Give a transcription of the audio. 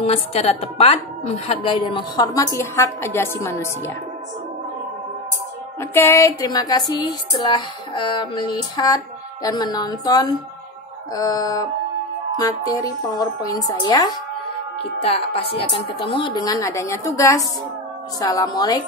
Secara tepat, menghargai dan menghormati hak asasi manusia. Oke, terima kasih setelah melihat dan menonton materi PowerPoint saya. Kita pasti akan ketemu dengan adanya tugas. Assalamualaikum.